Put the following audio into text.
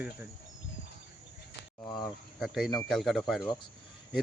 আমার ফ্যাক্টরির নাম ক্যালকাটা ফায়ার ওয়ার্কস।